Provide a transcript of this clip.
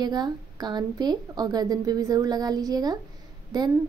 कान पे और गर्दन पे भी ज़रूर लगा लीजिएगा। Then.